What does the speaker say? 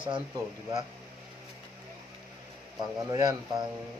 Saan to, di ba? Pang ano yan, pang